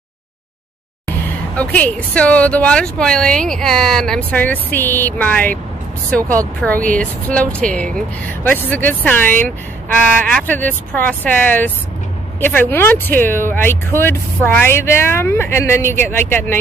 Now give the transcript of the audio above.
Okay, so the water's boiling and I'm starting to see my so-called perogies floating, which is a good sign. After this process, if I want to, I could fry them and then you get like that